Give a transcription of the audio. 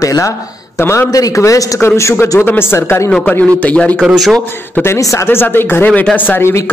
પહેલા તમામને રિક્વેસ્ટ કરું છું કે જો તમે સરકારી નોકરીઓની તૈયારી કરો છો તો તેની સાથે સાથે ઘરે બેઠા સારી એવી